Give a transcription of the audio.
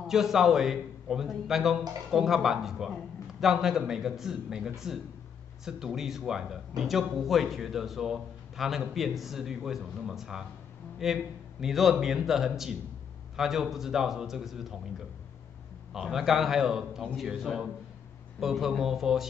就稍微我们咱讲讲较慢一寡，让那个每个字每个字是独立出来的，你就不会觉得说它那个辨识率为什么那么差，因为你如果粘得很紧，他就不知道说这个是不是同一个。好，那刚刚还有同学说 b p m f。